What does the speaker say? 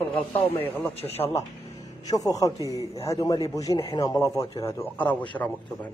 الغلطة وما يغلطش ان شاء الله. شوفوا خوتي، هادو ما les bougies نحيناهم la voiture هادو، اقراو واش راه مكتوب هنا.